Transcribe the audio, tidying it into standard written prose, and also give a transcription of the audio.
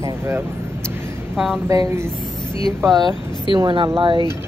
Found the bag, just see if I see one I like.